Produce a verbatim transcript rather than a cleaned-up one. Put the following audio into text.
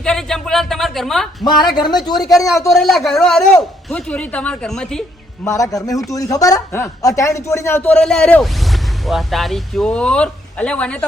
કરી ચંપુલાલ તમારા ઘરમાં? મારા ઘરમાં ચોરી કરીને આવતો રહેલા ઘરો આર્યો. શું ચોરી તમારા ઘરમાંથી? મારા ઘરમાં હું ચોરી ખબર હે? હા. અટાણી ચોરીને આવતો રહેલા આર્યો. વાહ તારી ચોર! અલે મને તો.